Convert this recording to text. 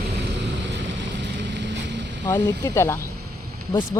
ಅಲ್ಲಿ ನಿಂತಿತ್ತಲ್ಲ ಬಸ್.